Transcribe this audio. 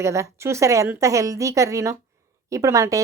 కదా. చూసారా ఎంత హెల్దీ కర్రీనో. ఇప్పుడు మన